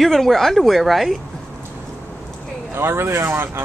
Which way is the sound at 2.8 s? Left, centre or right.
Right.